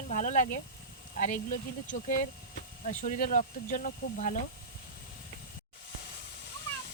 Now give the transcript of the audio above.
ভালো লাগে। আর এগুলো কিন্তু চোখের বা শরীরের রক্তের জন্য খুব ভালো।